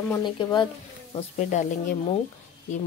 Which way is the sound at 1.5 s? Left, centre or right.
Left.